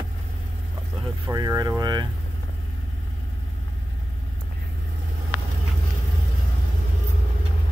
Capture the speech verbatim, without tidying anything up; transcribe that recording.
Pop the hood for you right away.